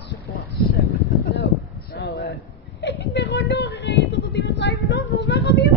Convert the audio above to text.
Zo. Zo. Ik ben gewoon doorgereden totdat iemand zei van volgens mij gaat hij.